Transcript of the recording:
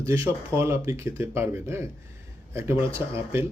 যেসব ফল আপনি খেতে পারবেন, হ্যাঁ, এক নম্বর হচ্ছে আপেল।